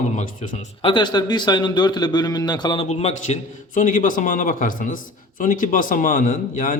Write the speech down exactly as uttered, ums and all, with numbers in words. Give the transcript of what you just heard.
Bulmak istiyorsunuz. Arkadaşlar, bir sayının dört ile bölümünden kalanı bulmak için son iki basamağına bakarsınız. Son iki basamağının yani